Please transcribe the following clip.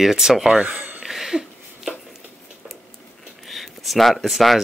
Dude, it's so hard. It's not as